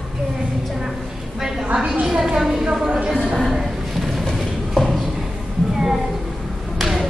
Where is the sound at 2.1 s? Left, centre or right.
Centre.